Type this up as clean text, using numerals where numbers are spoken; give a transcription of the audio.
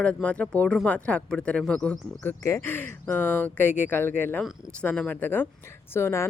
ಮಾಡೋದು ಮಾತ್ರ ಪೌಡ್ರು ಮಾತ್ರ ಹಾಕ್ಬಿಡ್ತಾರೆ ಮಗು ಮುಖಕ್ಕೆ, ಕೈಗೆ ಕಾಲಿಗೆ ಎಲ್ಲ ಸ್ನಾನ ಮಾಡಿದಾಗ. ಸೊ ನಾನು.